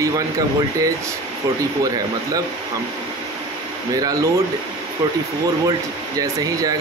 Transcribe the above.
D1 का voltage 44 है, मतलब हम मेरा लोड 44 वोल्ट जैसे ही जाएगा।